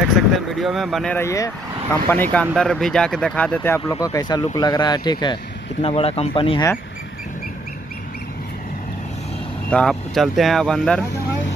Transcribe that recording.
देख सकते हैं, वीडियो में बने रहिए। कंपनी का अंदर भी जाके दिखा देते हैं आप लोग को कैसा लुक लग रहा है, ठीक है, कितना बड़ा कंपनी है। तो आप चलते हैं अब अंदर।